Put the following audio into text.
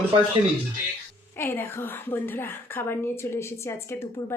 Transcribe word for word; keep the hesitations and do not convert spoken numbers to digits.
পায়েস খেয়ে নিয়েছি। এই দেখো বন্ধুরা, খাবার নিয়ে চলে এসেছি আজকে দুপুরবেলা।